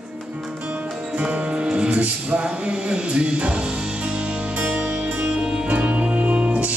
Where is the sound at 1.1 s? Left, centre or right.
Right.